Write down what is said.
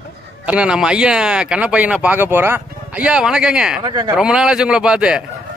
நம்ம ஐயா கண்ணப்பையனை பார்க்க போகிறோம். ஐயா வணக்கங்க. ரொம்ப நாளாச்சு உங்களை பார்த்து.